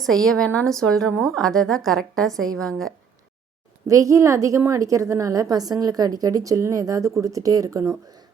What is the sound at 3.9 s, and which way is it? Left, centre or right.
A woman's voice, right.